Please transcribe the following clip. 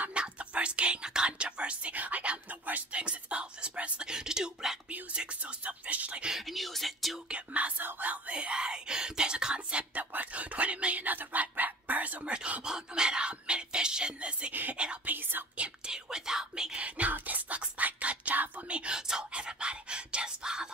I'm not the first king of controversy. I am the worst thing since Elvis Presley to do black music so selfishly and use it to get myself healthy. Hey, there's a concept that works. 20 million other right rappers emerge. Well, no matter how many fish in the sea, it'll be so empty without me. Now this looks like a job for me, so everybody just follow.